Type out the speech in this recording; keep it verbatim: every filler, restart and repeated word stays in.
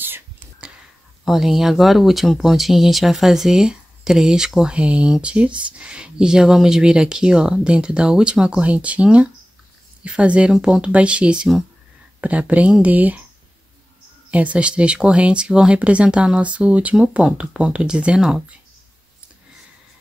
Olhem, agora o último pontinho a gente vai fazer três correntes e já vamos vir aqui, ó, dentro da última correntinha e fazer um ponto baixíssimo para prender essas três correntes que vão representar nosso último ponto, ponto dezenove.